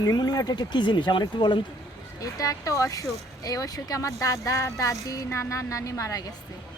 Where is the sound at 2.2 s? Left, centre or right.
Left.